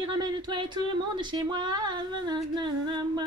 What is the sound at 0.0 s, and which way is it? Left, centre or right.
Speech, centre.